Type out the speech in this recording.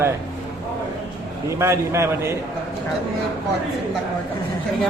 ดีไหมดีไหมวันนี้ มือปอดหนักหน่อย เป็นไง